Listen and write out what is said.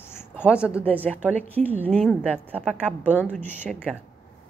Rosa do deserto, olha que linda, estava acabando de chegar.